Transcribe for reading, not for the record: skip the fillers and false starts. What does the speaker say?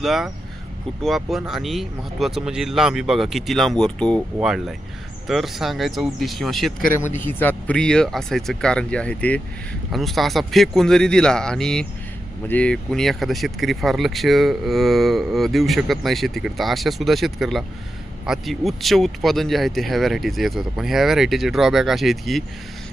सुद्धा फुटवा पण आणि महत्त्वाचं म्हणजे लांबी बघा किती लांबवर तो वाढलाय. तर सांगायचा उद्देश किंवा शेतकऱ्यामध्ये ही जात प्रिय असायचं कारण जे आहे ते नुसता असा फेकून जरी दिला आणि म्हणजे कुणी एखादा शेतकरी फार लक्ष देऊ शकत नाही शेतीकडे, तर अशासुद्धा शेतकऱ्याला अति उच्च उत्पादन जे आहे ते ह्या व्हरायटीचं येत होतं. पण ह्या व्हरायटीचे ड्रॉबॅक असे आहेत की